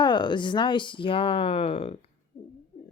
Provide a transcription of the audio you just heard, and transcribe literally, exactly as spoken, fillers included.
Зізнаюсь, я.